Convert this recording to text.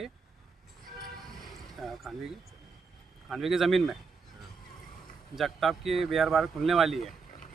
खानवे की ज़मीन में जगताप की बियर बार खुलने वाली है।